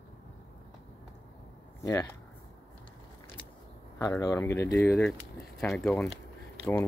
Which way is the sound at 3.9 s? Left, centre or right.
Centre.